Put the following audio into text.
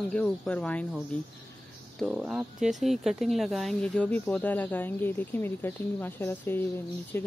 होंगे, ऊपर वाइन होगी। तो आप जैसे ही कटिंग लगाएंगे, जो भी पौधा लगाएंगे, देखिए मेरी कटिंग भी माशाल्लाह से नीचे।